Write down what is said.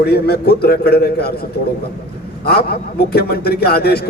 मैं खुद खड़े रह के आरसू तोड़ूंगा। आप मुख्यमंत्री के आदेश को।